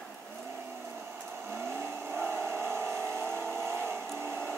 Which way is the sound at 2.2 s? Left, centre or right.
Right.